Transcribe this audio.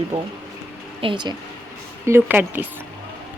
এই যে, look at this.